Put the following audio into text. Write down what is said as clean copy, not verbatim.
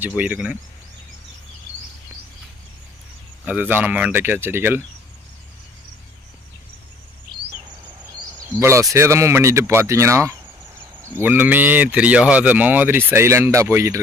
போயிருக்குன்னு. அதுதான் நம்ம வெண்டைக்காய் செடிகள். இவ்வளோ சேதமும் பண்ணிட்டு பார்த்தீங்கன்னா ஒன்றுமே தெரியாத மாதிரி சைலண்டாக போய்கிட்டு.